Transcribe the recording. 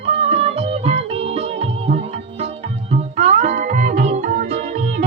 மானிடமே. ஆனடை.